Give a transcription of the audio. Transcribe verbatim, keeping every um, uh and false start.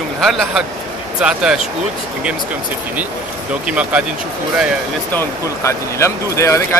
نهار الأحد تسعطاش août، ال Gamescom c'est fini. Donc كيما قاعدين نشوفوا ورايا les stands الكل قاعدين يلمدوا. D'ailleurs هذاك.